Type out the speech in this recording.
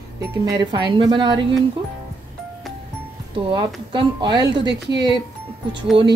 लेकिन मैं रिफाइंड में बना रही हूँ इनको। तो आप कम ऑयल तो देखिए कुछ वो नहीं।